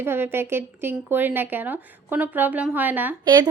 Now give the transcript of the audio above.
যেভাবে প্যাকেটিং করি না কেন কোনো প্রবলেম হয় না। এই।